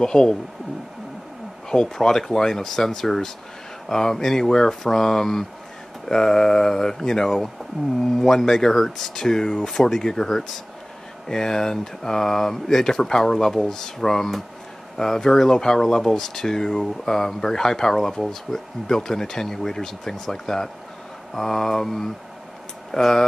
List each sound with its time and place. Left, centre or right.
0.0 s speech: centre
1.7 s speech: centre